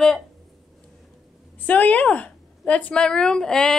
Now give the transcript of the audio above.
It. So yeah, that's my room, and.